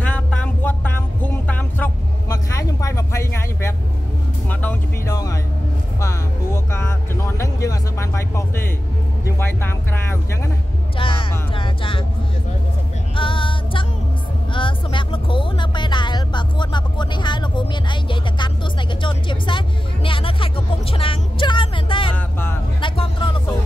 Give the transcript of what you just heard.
ថាតាមវត្តតាមភូមិតាមស្រុកមួយខែខ្ញុំវាយ20ថ្ងៃខ្ញុំប្រាប់ម្ដងជាពីរដងហើយបាទព្រោះការជំនាន់ហ្នឹងយើងអត់សូវបានវាយប៉ុស្តិ៍ទេយើងវាយតាមក្រៅអញ្ចឹងណា ចាចាចាអញ្ចឹងសម្រាប់លោកគ្រូនៅពេលដែលប្រកួតមកប្រកួតនេះហើយលោកគ្រូមានអីនិយាយទៅកាន់ទស្សនិកជនជាពិសេសអ្នកនៅខេត្តកំពង់ឆ្នាំងច្រើនមែនទែន បាទ ដែលគ្រប់គ្រងលោកគ្រូ។